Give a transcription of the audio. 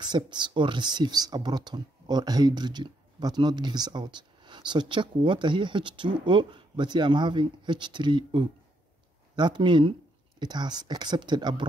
Accepts or receives a proton or a hydrogen, but not gives out. So check water here, H2O, but here I'm having H3O. That means it has accepted a proton.